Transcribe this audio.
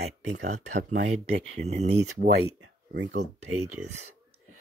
I think I'll tuck my addiction in these white, wrinkled pages.